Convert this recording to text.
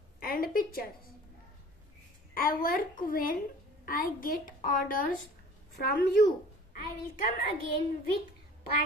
And pictures. I work when I get orders from you. I will come again with.